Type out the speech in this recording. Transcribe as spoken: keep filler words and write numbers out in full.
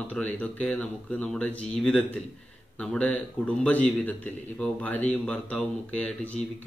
മാത്രമല്ല, ഇതൊക്കെ നമുക്ക് നമ്മുടെ ജീവിതത്തിൽ, നമ്മുടെ കുടുംബ ജീവിതത്തിൽ, ഇപ്പോൾ ഭാര്യയും ഭർത്താവും ഒക്കെ ആയിട്ട് ജീവിക്കും.